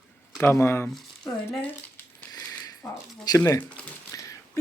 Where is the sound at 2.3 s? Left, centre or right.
Left.